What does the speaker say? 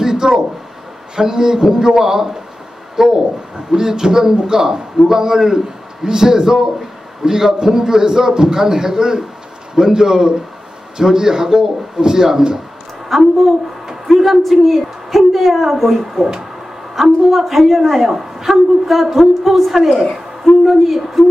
있도록 한미 공조와 또 우리 주변 국가 우방을 위시해서 우리가 공조해서 북한 핵을 먼저 저지하고 없애야 합니다. 안보 불감증이 팽배하고 있고 안보와 관련하여 한국과 동포 사회의 국론이.